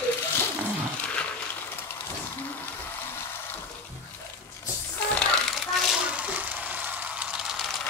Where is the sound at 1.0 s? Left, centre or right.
Centre.